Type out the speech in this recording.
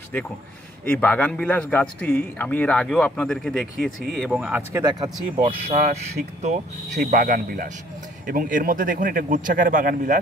দেখুন, এই বাগান বিলাস গাছটি আমি এর আগেও আপনাদেরকে দেখিয়েছি এবং আজকে দেখাচ্ছি বর্ষা সিক্ত সেই বাগান বিলাস। এবং এর মধ্যে দেখুন, এটা গুচ্ছাকারে বাগান বিলাস।